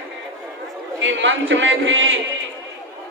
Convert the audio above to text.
कि मंच में भी।